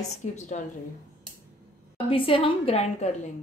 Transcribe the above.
Ice cubes डाल रही हूँ। अब इसे हम ग्राइंड कर लेंगे।